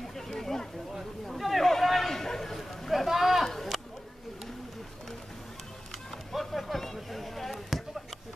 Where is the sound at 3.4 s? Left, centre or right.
Centre.